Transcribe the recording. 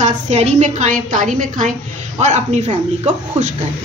साथ सहरी में खाएं, इफ्तारी में खाएं और अपनी फैमिली को खुश कर दें।